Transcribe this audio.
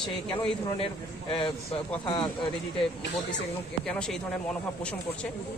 সে কেন এই ধরনের কথা রেডিটে বলতেছে এবং কেন সে এই ধরনের মনোভাব পোষণ করছে।